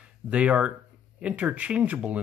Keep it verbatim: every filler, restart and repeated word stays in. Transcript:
They are interchangeable.